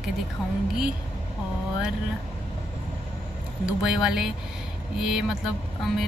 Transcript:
के दिखाऊंगी। और दुबई वाले ये मतलब मेरे।